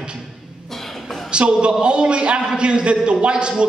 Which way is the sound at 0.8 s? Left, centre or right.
Centre.